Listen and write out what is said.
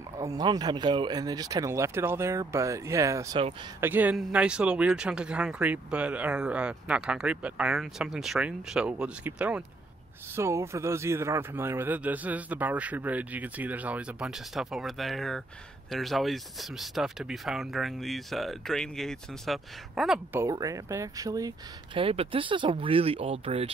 A long time ago, and they just kind of left it all there. But yeah, so again, nice little weird chunk of concrete, but or not concrete, but iron, something strange. So we'll just keep throwing. So for those of you that aren't familiar with it, this is the Bower Street Bridge. You can see there's always a bunch of stuff over there. There's always some stuff to be found during these drain gates and stuff. We're on a boat ramp, actually. Okay, but this is a really old bridge.